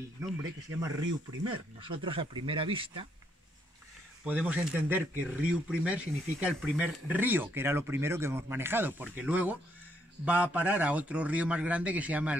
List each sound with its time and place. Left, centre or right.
0.2 s speech: centre
4.2 s a man's voice: centre